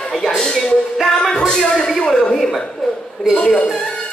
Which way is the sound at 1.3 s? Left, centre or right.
Centre.